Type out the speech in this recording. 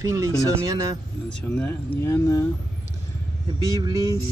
Finlaysoniana. Finlaysoniana. Biblis.